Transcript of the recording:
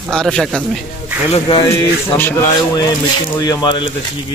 Arif Shah Kazmi. Hello guys, हम इधर आए हुए हैं, मीटिंग हुई हमारे लिए तशकील।